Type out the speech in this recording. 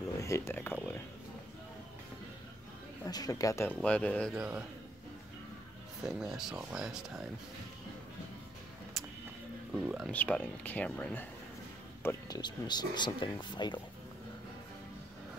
Really hate that color. I should have got that leaded thing that I saw last time. Ooh, I'm spotting Cameron, but it is missing something vital.